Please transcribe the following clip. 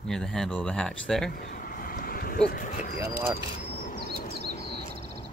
Near the handle of the hatch there. Oh, hit the unlock.